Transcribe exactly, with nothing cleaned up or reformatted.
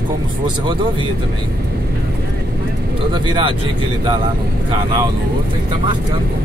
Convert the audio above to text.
Como se fosse rodovia também. Toda viradinha que ele dá lá num canal, no outro, ele tá marcando.